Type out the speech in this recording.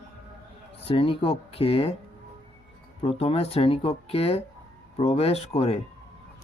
শ্রেণীকক্ষে প্রবেশ করে।